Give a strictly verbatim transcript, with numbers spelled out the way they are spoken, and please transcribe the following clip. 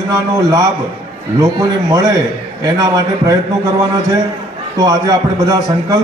યોજનાનો લાભ લોકોને મળે એના માટે પ્રયત્નો કરવાના છે. તો આજે આપણે બધા સંકલ્પ.